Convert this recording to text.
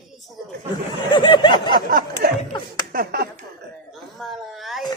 அம்மா.